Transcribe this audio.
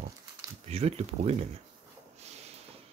Je vais te le prouver même.